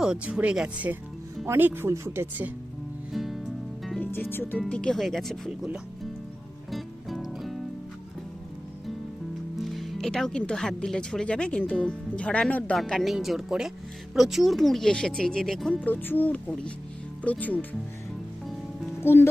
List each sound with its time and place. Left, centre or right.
0.0 s speech: centre
1.5 s speech: right
3.1 s music: centre
4.0 s speech: left
4.7 s speech: centre
6.7 s music: centre
9.6 s speech: centre
12.7 s speech: centre
15.7 s speech: left
18.9 s speech: left